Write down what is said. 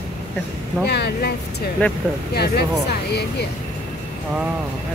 Yes, no? Yeah, left. Left. Yeah, left side. Yeah, here. Ah.